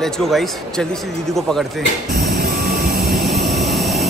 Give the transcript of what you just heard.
Let's go guys, जल्दी से दीदी को पकड़ते हैं।